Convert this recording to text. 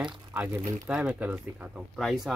आगे मिलता है, मैं कलर्स दिखाता हूँ। प्राइस।